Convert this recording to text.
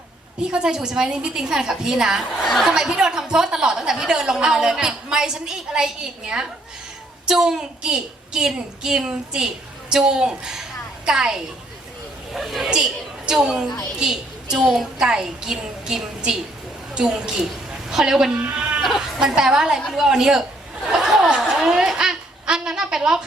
พี่เข้าใจถูกใช่ไหมนี่พี่ติ๊งแฟนคลับพี่นะทำไมพี่โดนทำโทษตลอดตั้งแต่พี่เดินลงมาเลย ปิดไมค์ฉันอีกอะไรอีกเงี้ย จุงกิกินกิมจิ จูง ไก่ จิจุงกิจูงไก่กินกิมจิ จุงกิ ขอเร็วกว่านี้ มันแปลว่าอะไรไม่รู้เอาอันนี้เถอะ โอ้โหเอ้ยอ่ะ อันนั้นน่ะเป็นรอบ